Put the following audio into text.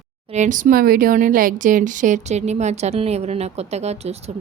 Friends, మా వీడియోని like చేయండి, షేర్ చేయండి. మా ఛానల్ని ఎవరైనా కొత్తగా చూస్తుంటే.